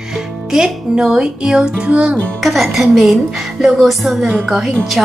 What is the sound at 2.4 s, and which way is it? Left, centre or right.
A woman's voice, centre.